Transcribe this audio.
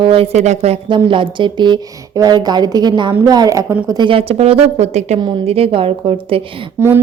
এসে দেখো একদম লজ্জায় পেয়ে এবার গাড়ি থেকে নামলো। আর এখন কোথায় যাচ্ছে বলো তো? প্রত্যেকটা মন্দিরে গড় করতে।